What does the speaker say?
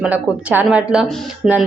मला खूप छान वाटलं. नंतर.